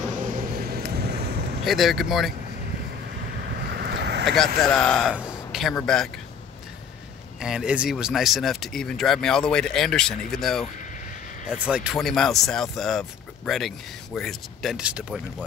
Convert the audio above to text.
Hey there, good morning. I got that camera back, and Izzy was nice enough to even drive me all the way to Anderson, even though that's like 20 miles south of Reading, where his dentist appointment was.